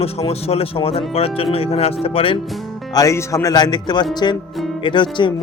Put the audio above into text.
সমস্যা হলে সমাধান করার জন্য এখানে আসতে পারেন। আর এই যে সামনে লাইন দেখতে পাচ্ছেন, এটা হচ্ছে।